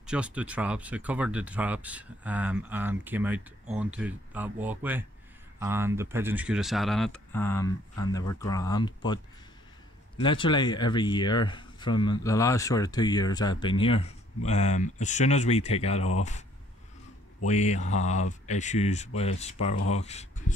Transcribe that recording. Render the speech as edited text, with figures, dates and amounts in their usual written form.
Just the traps. I covered the traps and came out onto that walkway, and the pigeons could have sat on it, and they were grand. But literally every year from the last sort of 2 years I've been here, as soon as we take that off, we have issues with sparrowhawks.